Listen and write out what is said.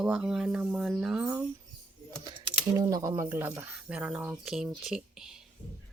Gawa nga naman ng inuna ko maglaba. Meron akong kimchi.